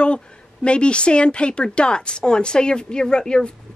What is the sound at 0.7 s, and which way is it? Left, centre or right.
A woman's voice, left.